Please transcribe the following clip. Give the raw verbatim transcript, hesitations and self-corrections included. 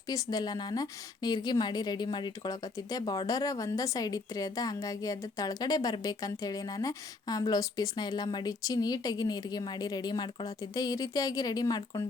ಪೀಸ್ದೆಲ್ಲ ನಾನು ನೀರಿಗೆ ಮಾಡಿ ರೆಡಿ ಮಾಡಿ ಇಟ್ಕೊಳಕತ್ತಿದ್ದೆ. ಬಾರ್ಡರ್ ಒಂದೇ ಸೈಡ್ ಇತ್ತು ರೀ ಅದು, ಹಾಗಾಗಿ ಅದು ತಳಗಡೆ ಬರ್ಬೇಕಂತೇಳಿ ನಾನು ಬ್ಲೌಸ್ ಪೀಸ್ನ ಎಲ್ಲ ಮಡಿಚಿ ನೀಟಾಗಿ ನೀರಿಗೆ ಮಾಡಿ ರೆಡಿ ಮಾಡ್ಕೊಳತ್ತಿದ್ದೆ. ಈ ರೀತಿಯಾಗಿ ರೆಡಿ ಮಾಡ್ಕೊಂಡು.